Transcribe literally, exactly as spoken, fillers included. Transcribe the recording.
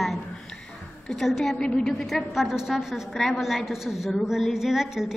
तो चलते हैं अपने वीडियो की तरफ। पर दोस्तों आप सब्सक्राइब और लाइक दोस्तों ज़रूर कर लीजिएगा। चलते।